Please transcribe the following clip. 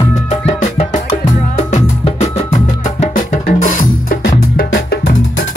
Like the drums.